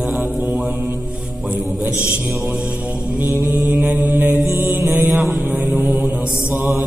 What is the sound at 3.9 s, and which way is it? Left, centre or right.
Mantra, right.